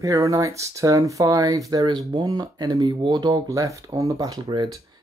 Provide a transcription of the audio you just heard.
Imperial Knights, turn 5. There is one enemy Wardog left on the battle grid.